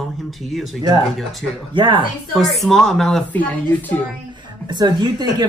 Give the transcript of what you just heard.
Him to you so you can get your too. Yeah. For small amount of fee and you too. So do you think if